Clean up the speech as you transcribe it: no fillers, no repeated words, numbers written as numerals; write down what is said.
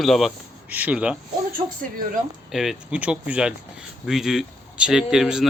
Şurada bak. Şurada. Onu çok seviyorum. Evet, bu çok güzel büyüdü. Çileklerimizin.